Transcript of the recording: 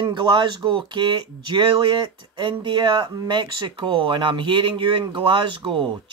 In Glasgow, Kate, Juliet, India, Mexico, and I'm hearing you in Glasgow.